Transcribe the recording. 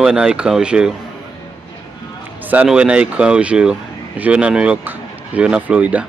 Wè nan ekran yo, jwe yo. Sa nou wè nan ekran yo, jwe yo. Jwe yo nan New York, jwe yo nan Florida.